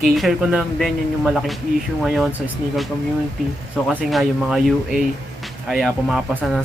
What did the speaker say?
Share ko na lang din yun yung malaking issue ngayon sa sneaker community. So kasi nga yung mga UA ay pumapasa na.